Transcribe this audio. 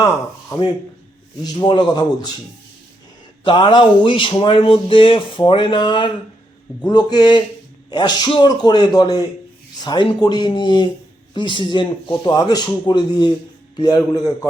আমি ইস্টবেঙ্গলের কথা বলছি। তারা ওই সময়ের মধ্যে ফরেনারগুলোকে অ্যাসিওর করে দলে সাইন করিয়ে নিয়ে প্রি সিজন কত আগে শুরু করে দিয়ে প্লেয়ারগুলোকে।